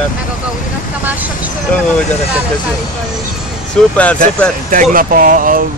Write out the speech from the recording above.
Meg a Gaudi Nagy Tamással is Ó, gyerekek, ez jó. Szuper, szuper. Tegnap a